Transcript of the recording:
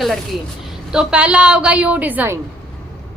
Colour की। तो पहला होगा यो डिजाइन।